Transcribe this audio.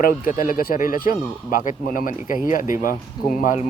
Proud ka talaga sa relasyon, bakit mo naman ikahiya, di ba? Kung mahal mo.